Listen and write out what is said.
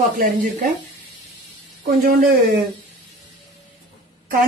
வாக்கில் அரிஞ்சிருக்கேன். கொஞ்சோண்டு.